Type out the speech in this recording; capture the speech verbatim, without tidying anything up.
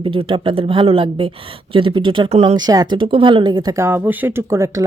ভিডিওটা আপনাদের ভালো লাগবে। যদি ভিডিওটার কোনো অংশে এতটুকু ভালো লেগে থাকে, অবশ্যই টুক করে একটা।